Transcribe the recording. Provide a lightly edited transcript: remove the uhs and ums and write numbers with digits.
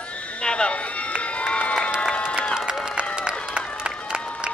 Neville.